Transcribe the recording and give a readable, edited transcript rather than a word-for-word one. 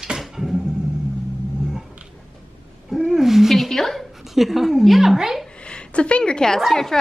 Can you feel it? Yeah. Yeah, right? It's a finger cast. Here, try.